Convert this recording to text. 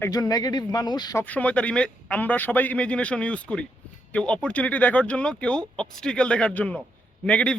একজন নেগেটিভ মানুষ সবসময় তার আমরা সবাই ইমেজিনেশন ইউজ করি, কেউ অপরচুনিটি দেখার জন্য, কেউ অবস্টিকেল দেখার জন্য। নেগেটিভ।